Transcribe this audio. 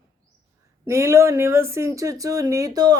నీలో నివసించుచు నీతో.